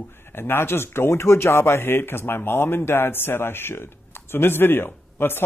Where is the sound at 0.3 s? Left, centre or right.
Left.